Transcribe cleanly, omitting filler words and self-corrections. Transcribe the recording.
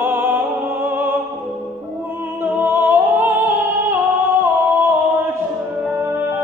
Un dolce.